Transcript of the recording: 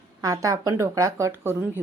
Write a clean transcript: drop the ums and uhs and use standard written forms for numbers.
आता आपण ढोकळा कट करून घेऊ.